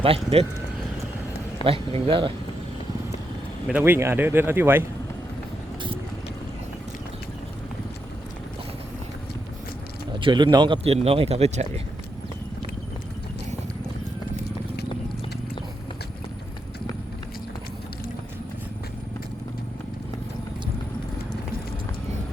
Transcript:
ไปเดิน ไปหนึ่งแล้วไป ไม่ต้องวิ่งอ่ะเดินเดินเอาที่ไหว ช่วยรุ่นน้องครับเย็นน้องให้ครับไปใจ